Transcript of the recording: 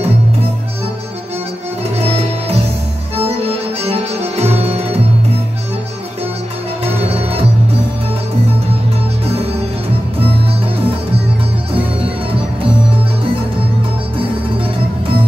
(no speech)